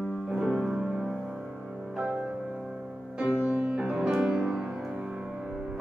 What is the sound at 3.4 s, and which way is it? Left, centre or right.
Music, right.